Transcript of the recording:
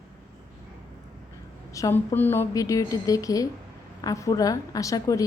সম্পূর্ণ ভিডিওটি দেখে আপুরা আশা করি।